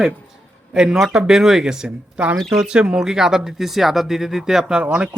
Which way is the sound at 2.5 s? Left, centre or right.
Centre.